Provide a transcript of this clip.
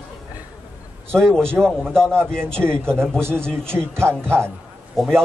所以我希望我们到那边去，可能不是去看看，我们要。